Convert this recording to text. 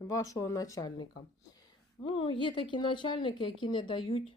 Вашого начальника. Ну, є такі начальники, які не дають.